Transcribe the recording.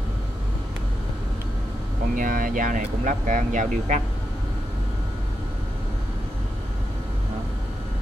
Con dao này cũng lắp cả con dao điêu khắc. Đó.